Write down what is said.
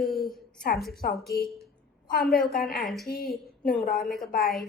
คือ 32 กิก ความเร็วการอ่านที่ 100 เมกะไบต์